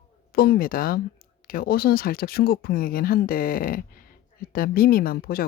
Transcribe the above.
쁩니다. 옷은 살짝 중국풍이긴 한데 일단 미미만 보자고.